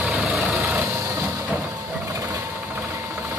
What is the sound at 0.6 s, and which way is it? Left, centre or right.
Vehicle, right.